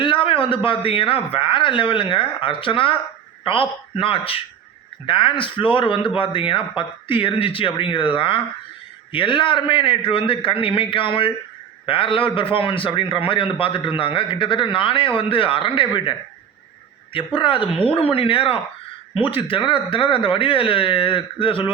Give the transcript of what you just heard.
எல்லாமே வந்து பார்த்தீங்கன்னா வேறு லெவலுங்க. Archana top notch. Dance floor வந்து பார்த்தீங்கன்னா பற்றி எரிஞ்சிச்சு அப்படிங்கிறது தான். எல்லாருமே நேற்று வந்து கண் இமைக்காமல் வேறு லெவல் பெர்ஃபார்மன்ஸ் அப்படின்ற மாதிரி வந்து பார்த்துட்டு இருந்தாங்க. கிட்டத்தட்ட நானே வந்து அரண்டே போயிட்டேன். எப்பட்றா அது 3 மணி நேரம் மூச்சு திணற திணற அந்த வடிவேலு இதை சொல்லுவார்.